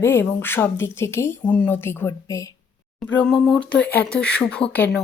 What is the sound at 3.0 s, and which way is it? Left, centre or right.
Speech, centre.